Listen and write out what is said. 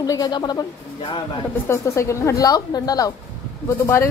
लेके आ जाओ फटाफट। बिस्तर उस्तर सही करना। हट लाओ डंडा लाओ, वो दोबारा।